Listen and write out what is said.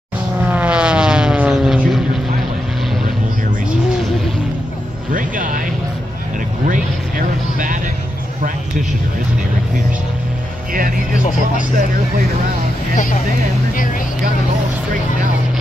He was the junior pilot of the Red Bull Air Racing Circuit. Great guy and a great aerobatic practitioner, isn't he, Eric Peterson? Yeah, and he just tossed that airplane around and then got it all straightened out.